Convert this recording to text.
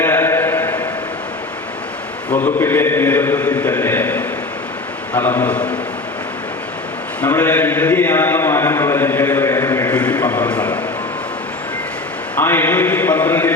വകുപ്പിന്റെ നേതൃത്വത്തിൽ തന്നെ നടന്നത്. നമ്മുടെ ഇന്ത്യയാകമാനമുള്ള ജില്ലകളുടെ എണ്ണം 812 ആണ്. ആ 812-ൽ.